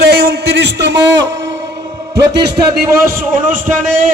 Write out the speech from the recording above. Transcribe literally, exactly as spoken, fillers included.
এই উনত্রিশতম প্রতিষ্ঠা দিবস অনুষ্ঠানে।